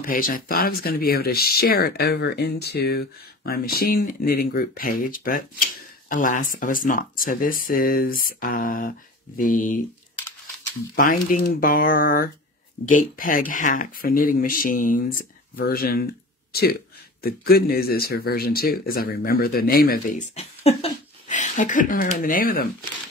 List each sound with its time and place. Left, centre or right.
0.0 s speech: left
11.2 s speech: left
17.2 s speech: left